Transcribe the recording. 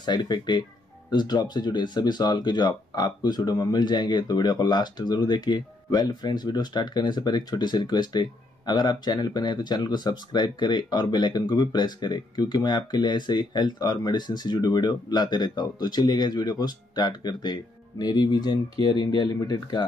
Side effect है, इस drop से जुड़े सभी सवाल के जवाब आपको इस वीडियो में मिल जाएंगे, तो वीडियो को लास्ट तक जरूर देखिए। Well friends, video start करने से पहले एक छोटी सी रिक्वेस्ट है, अगर आप चैनल पर नए हैं तो चैनल को सब्सक्राइब करें और बेल आइकन को भी प्रेस करें, क्योंकि मैं आपके लिए ऐसे ही हेल्थ और मेडिसिन से जुड़े वीडियो लाते रहता हूँ। तो चलिए इस वीडियो को स्टार्ट करते हैं। नेरी vision care India limited का।